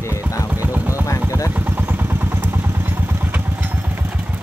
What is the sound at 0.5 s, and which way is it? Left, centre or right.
Vehicle, right.